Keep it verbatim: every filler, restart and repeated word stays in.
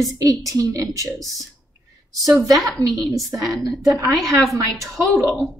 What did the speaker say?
Is eighteen inches. So that means then that I have my total.